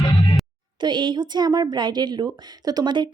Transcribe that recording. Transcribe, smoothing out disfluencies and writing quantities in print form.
তো এই হচ্ছে আমার ব্রাইডের লুক। তো তোমাদের।